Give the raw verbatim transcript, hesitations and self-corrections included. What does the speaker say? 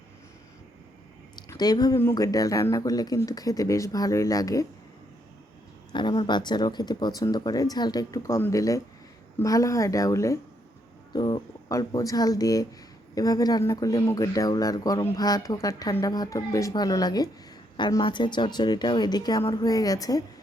তো এইভাবে মুগের ডাল রান্না করলে কিন্তু খেতে বেশ ভালোই লাগে, আর আমার বাচ্চারাও খেতে পছন্দ করে। ঝালটা একটু কম দিলে ভালো হয় ডাউলে, তো অল্প ঝাল দিয়ে এভাবে রান্না করলে মুগের ডাউল আর গরম ভাত হোক আর ঠান্ডা ভাত হোক বেশ ভালো লাগে। আর মাছের চচ্চড়িটাও এদিকে আমার হয়ে গেছে।